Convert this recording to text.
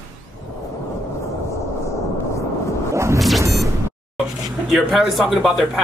Your parents talking about their past.